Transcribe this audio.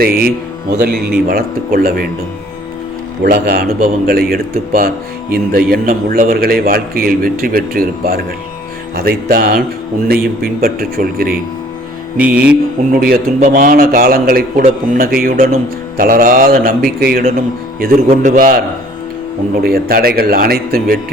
முதலில் நீ வளர்த்து கொள்ள வேண்டும். உலக அனுபவங்களை எடுத்துப்பார். இந்த எண்ணம் உள்ளவர்களே வாழ்க்கையில் வெற்றி பெற்று இருப்பார்கள். அதைத்தான் உன்னையும் பின்பற்றச் சொல்கிறேன். நீ உன்னுடைய துன்பமான காலங்களை கூட புன்னகையுடனும் தளராத நம்பிக்கையுடனும் எதிர்கொண்டு பார். உன்னுடைய தடைகள் அனைத்தும் வெற்றி.